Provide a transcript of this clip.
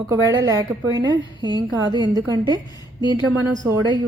ఒకవేళ లేకపోయినా ఏం కాదు, ఎందుకంటే దీంట్లో మనం సోడా.